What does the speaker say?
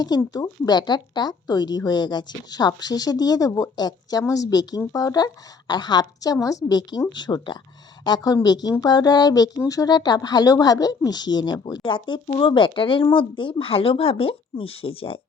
কিন্তু ব্যাটারটা তৈরি হয়ে গেছে। সবশেষে দিয়ে দেবো 1 চামচ বেকিং পাউডার আর হাফ চামচ বেকিং সোডা। এখন বেকিং পাউডার আর বেকিং সোডাটা ভালোভাবে মিশিয়ে নেব, যাতে পুরো ব্যাটারের মধ্যে ভালোভাবে মিশে যায়।